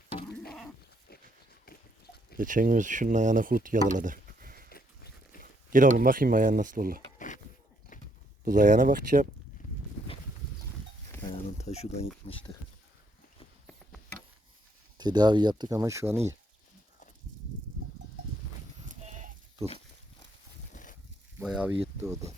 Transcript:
Geçen gün şunun ayağına kurt yalaladı. Gel oğlum bakayım ayağın nasıl oldu. Dur ayağına bakacağım. Ayağının taşıdan gitmişti. Tedavi yaptık ama şu an iyi. Dur. Bayağı bir gitti o da.